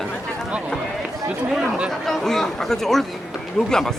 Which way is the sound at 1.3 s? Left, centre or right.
Centre.